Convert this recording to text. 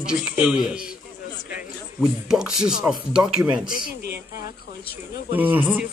Areas with boxes of documents. Taking the entire country. Nobody should steal.